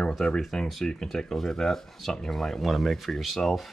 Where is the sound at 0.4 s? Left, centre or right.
Centre.